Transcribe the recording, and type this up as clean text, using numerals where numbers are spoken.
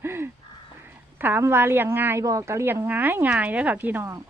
ถามว่าเลี้ยงง่ายบ่ ก็เลี้ยงง่ายง่ายเด้อค่ะพี่น้อง